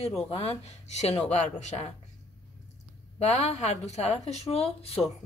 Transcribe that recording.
روغن شناور باشن و هر دو طرفش رو سرخ.